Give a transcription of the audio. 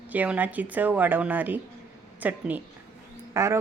जेवणाची चव वाढवणारी चटणी.